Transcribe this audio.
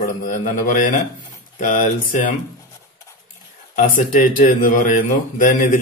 എന്താണ് പറയുന്നത്? Calcium acetate എന്ന് പറയുന്നു. Then ഇതിൽ